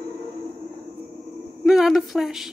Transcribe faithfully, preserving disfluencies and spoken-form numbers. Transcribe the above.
Do nada o Flash.